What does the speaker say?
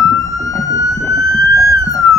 (no speech)